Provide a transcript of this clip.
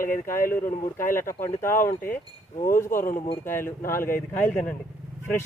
4-5 కాయలు, 2-3 కాయలు అట్లా పండుతూ ఉంటే రోజుకో 2-3 కాయలు, 4-5 కాయలు తినండి. ఫ్రెష్.